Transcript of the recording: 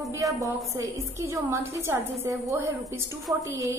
Box है, इसकी जो मंथली चार्जेस है वो है ₹248।